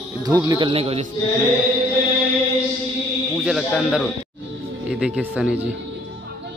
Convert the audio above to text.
धूप निकलने की वजह से पूजा लगता है अंदर होती। ये देखिए सनी जी।